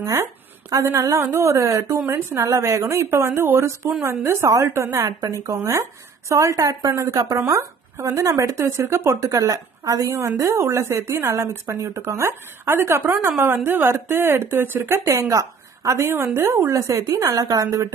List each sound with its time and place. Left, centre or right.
0.0 s speech: right